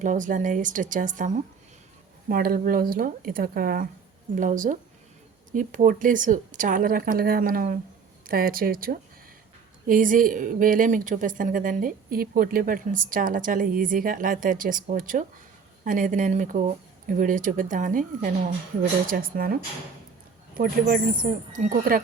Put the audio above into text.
బ్లౌజులు అనేవి స్టిచ్ చేస్తాము. మోడల్ బ్లౌజ్లో ఇదొక బ్లౌజు. ఈ పోట్లీస్ చాలా రకాలుగా మనం తయారు చేయొచ్చు. ఈజీ వేలే మీకు చూపిస్తాను కదండి. ఈ పోట్లీ బటన్స్ చాలా చాలా ఈజీగా ఎలా తయారు చేసుకోవచ్చు అనేది నేను మీకు ఈ వీడియో చూపిద్దామని నేను ఈ వీడియో చేస్తున్నాను. పోట్లీ బటన్స్ ఇంకొక రకం.